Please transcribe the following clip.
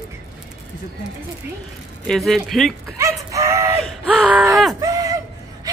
Is it pink? Is it pink? Is it pink? It's pink! Ah! It's pink!